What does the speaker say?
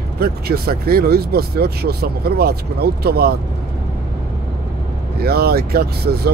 Prekjuče sam krenuo iz Bosne, otišao sam u Hrvatsku na utovar. Jaj, kako se zove.